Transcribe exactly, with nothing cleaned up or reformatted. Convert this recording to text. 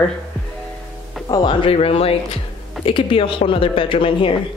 A laundry room, like it could be a whole nother bedroom in here.